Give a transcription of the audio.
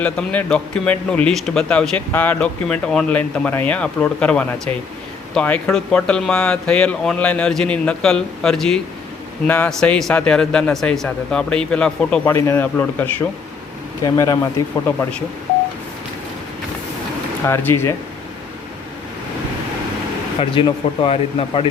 એટલે તમને ડોક્યુમેન્ટનું લિસ્ટ બતાવશે. આ ડોક્યુમેન્ટ ઓનલાઈન તમારે અહીંયા અપલોડ કરવાના છે. તો આઈખેડૂત પોર્ટલમાં થયેલ ઓનલાઈન અરજીની નકલ અરજીના સહી સાથે, અરજદારના સહી સાથે. તો આપણે એ પહેલાં ફોટો પાડીને અપલોડ કરશું. કેમેરામાંથી ફોટો પાડીશું. આ અરજી છે, અરજીનો ફોટો આ રીતના પાડી.